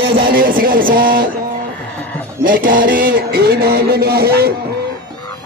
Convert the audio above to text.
علي اصغر شاهه لڪياري انعام ڏنو آهي.